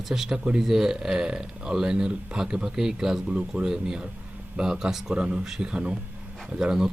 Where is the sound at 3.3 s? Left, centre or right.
Right.